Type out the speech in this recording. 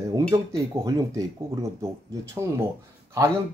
옹정 때 있고 건륭 때 있고 그리고 또 청 뭐 가경.